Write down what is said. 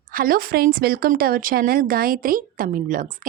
Hello friends, welcome to our channel Gayathri Tamil vlogs.